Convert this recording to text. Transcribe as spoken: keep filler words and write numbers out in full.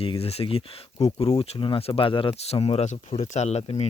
जसं की कोकरू उचलून असं बाजारात समोर असं पुढं चालला तर.